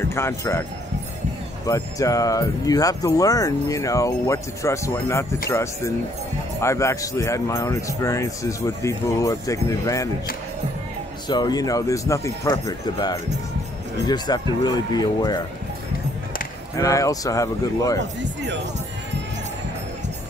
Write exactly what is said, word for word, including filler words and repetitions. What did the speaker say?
Contract. But uh, you have to learn, you know, what to trust, what not to trust. And I've actually had my own experiences with people who have taken advantage. So, you know, there's nothing perfect about it. You just have to really be aware. And I also have a good lawyer.